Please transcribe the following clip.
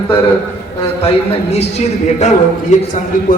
तर ताईंना निश्चित भेटावं, ही एक चांगली.